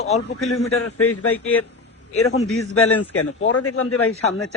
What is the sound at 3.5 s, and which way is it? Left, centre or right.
Speech, left.